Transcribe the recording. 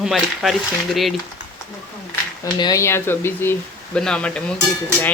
અમારી ખારી સિંગ રેડી. અને અહીંયા જો બીજી બનાવવા માટે મૂકી દીધી છે.